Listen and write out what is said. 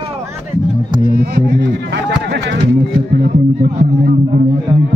ନୂଆଖାଇ ଅବସରରେ ସମସ୍ତ ଖେଳପ୍ରେମୀ ଦର୍ଶକ ବନ୍ଧୁଙ୍କୁ ନୂଆଖାଇ।